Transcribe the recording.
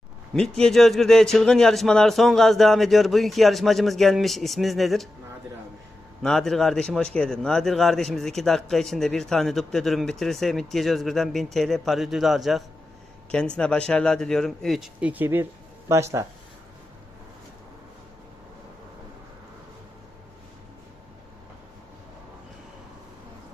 Midyeci Özgür'de çılgın yarışmalar son gaz devam ediyor. Bugünkü yarışmacımız gelmiş. İsminiz nedir? Nadir abi. Nadir kardeşim hoş geldin. Nadir kardeşimiz 2 dakika içinde bir tane duble durum bitirirse Midyeci Özgür'den 1000 TL para ödülü alacak. Kendisine başarılar diliyorum. 3, 2, 1, başla.